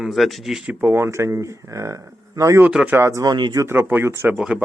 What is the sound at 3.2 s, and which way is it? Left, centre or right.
Speech, right.